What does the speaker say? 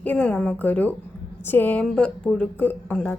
ഇന്ന് നമുക്കൊരു ചേമ്പ് പുഴുക്ക് ഉണ്ടാക്കാം.